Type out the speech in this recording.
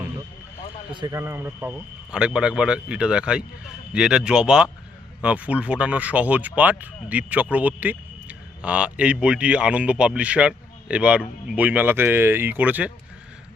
তো সেখানে আমরা পাবো। আরেকবার এটা দেখাই যে এটা জবা ফুল ফোটানোর সহজ পাঠ, দীপ চক্রবর্তী। এই বইটি আনন্দ পাবলিশার এবার বইমেলাতে করেছে।